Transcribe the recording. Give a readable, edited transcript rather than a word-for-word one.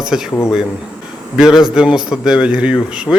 Хвилин. BRS 99 грію швидко.